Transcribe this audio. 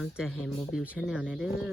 ลังใจให้โมบิล Channel แหน่เด้อ